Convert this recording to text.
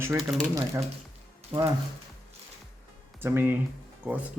ช่วยกันลุ้นหน่อยครับ ว่า จะมี Ghost